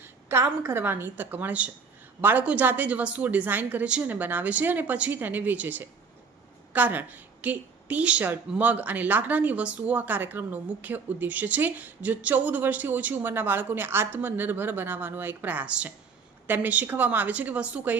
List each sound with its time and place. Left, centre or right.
0.0 s a woman's voice: right